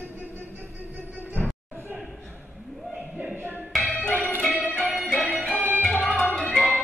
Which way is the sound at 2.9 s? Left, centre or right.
Right.